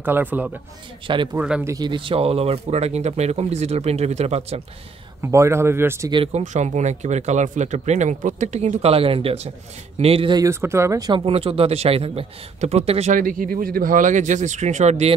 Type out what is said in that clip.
Colourful হবে। শাড়ি পুরোটা আমি দেখিয়ে দিচ্ছি, অল ওভার পুরোটা কিন্তু আপনি এরকম ডিজিটাল প্রিন্টের ভিতরে পাচ্ছেন। বডিটা হবে ভিউয়ার্স ঠিক এরকম সম্পূর্ণ একেবারে কালারফুল একটা প্রিন্ট এবং প্রত্যেকটা কিন্তু কালার গ্যারান্টি আছে, নির্দ্বিধায় ইউজ করতে পারবেন। সম্পূর্ণ 14 হাতের শাড়ি থাকবে। তো প্রত্যেকটা শাড়ি দেখিয়ে দিব, যদি ভালো লাগে জাস্ট স্ক্রিনশট দিয়ে।